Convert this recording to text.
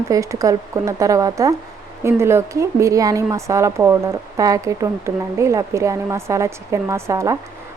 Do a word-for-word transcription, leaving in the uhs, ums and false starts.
Paste కలుపుకున్న తర్వాత ఇందులోకి బిర్యానీ మసాలా పౌడర్ ప్యాకెట్ ఉంటుందండి. ఇలా బిర్యానీ మసాలా, చికెన్ మసాలా.